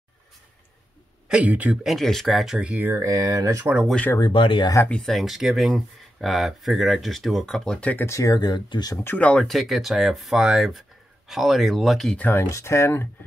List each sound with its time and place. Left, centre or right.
1.3 s speech: centre
1.8 s speech: centre
2.9 s speech: right
4.2 s speech: left
4.8 s speech: centre
7.8 s speech: left
8.1 s speech: left
8.4 s speech: left
8.9 s speech: left
9.2 s speech: centre
9.5 s speech: centre
12.2 s speech: left
12.4 s speech: left